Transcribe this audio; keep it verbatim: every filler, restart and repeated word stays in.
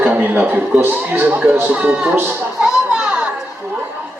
Kamila Piórkowski z M K S-u Półpust.